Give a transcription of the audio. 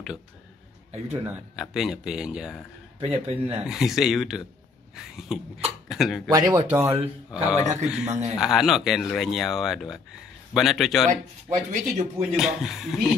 Ayuto nade? Apenja penja. Penja penja nade? Iseyuto. Wariwo tol ka wadak e ji mang'eny. Ah, no ok en lweny ya owadwa. Bana to chon. Wach weche jopuonj go.